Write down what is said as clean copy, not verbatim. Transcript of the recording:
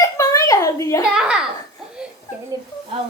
Bana geldi ya. Gelip. Al.